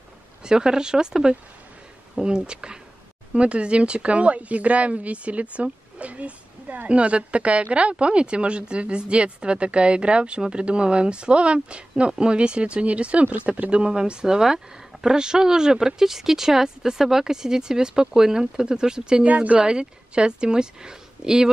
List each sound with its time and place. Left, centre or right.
0.4 s speech: centre; by 13.7 s right
13.7 s speech: right
14.2 s speech: centre
19.2 s speech: right
19.6 s speech: right